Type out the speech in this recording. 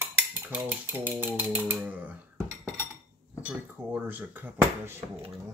It calls for 3/4 a cup of vegetable oil.